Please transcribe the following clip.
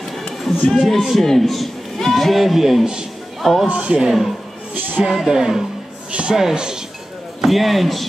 10, 9, 8, 7, 6, 5.